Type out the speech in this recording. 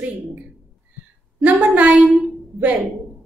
Ring. Number 9, well.